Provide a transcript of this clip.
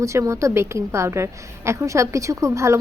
চামচের মতো baking powder. এখন সব কিছু খুব ভালো।